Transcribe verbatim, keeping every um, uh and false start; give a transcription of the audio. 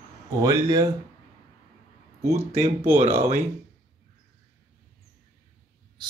Olha o temporal, hein?